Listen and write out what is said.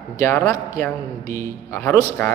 Jarak yang diharuskan.